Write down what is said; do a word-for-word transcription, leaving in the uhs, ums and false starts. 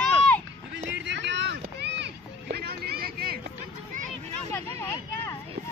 Lead दे क्या? Lead दे के।